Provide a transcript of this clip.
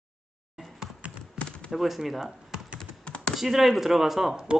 해보겠습니다. C 드라이브 들어가서.